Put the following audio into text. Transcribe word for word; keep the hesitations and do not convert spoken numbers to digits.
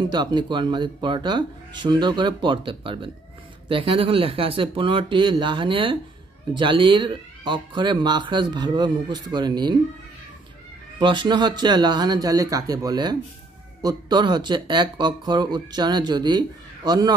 কিন্তু আপনি কোরআন মাজিদ পড়াটা সুন্দর করে পড়তে পারবেন। তো এখানে দেখুন লেখা আছে পনেরোটি লাহানে জালির অক্ষরে মাখরাজ ভালোভাবে মুখস্থ করে নিন। প্রশ্ন হচ্ছে লাহানে জালি কাকে বলে? উত্তর হচ্ছে এক অক্ষর উচ্চারণে যদি অন্য